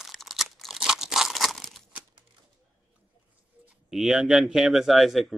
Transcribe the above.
Young Gun Canvas, Isaac